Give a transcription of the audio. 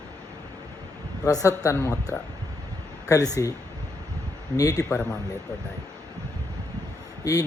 రసతన్మాత్ర కలిసి నీటి పరమాణులు ఏర్పడ్డాయి. ఈ